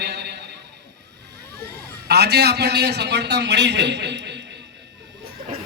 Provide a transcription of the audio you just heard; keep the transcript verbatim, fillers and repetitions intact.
આજે આપણને એ સફળતા મળી છે.